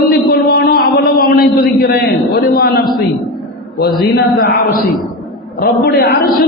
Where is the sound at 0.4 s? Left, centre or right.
Left.